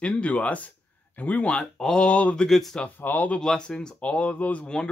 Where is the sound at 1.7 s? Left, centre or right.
Centre.